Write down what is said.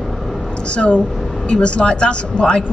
So it was like, that's what I grew